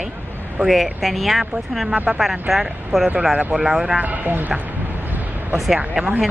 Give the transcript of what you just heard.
Porque tenía puesto en el mapa para entrar por otro lado, por la otra punta. O sea, hemos